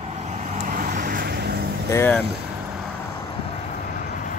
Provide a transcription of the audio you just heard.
And